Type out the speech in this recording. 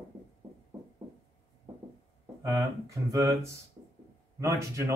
converts nitrogen